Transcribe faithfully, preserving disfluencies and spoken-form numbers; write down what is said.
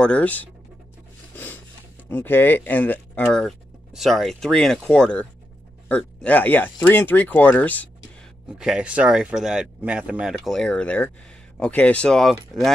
Quarters. Okay, and or sorry, three and a quarter. Or yeah, yeah, three and three quarters. Okay, sorry for that mathematical error there. Okay, so then.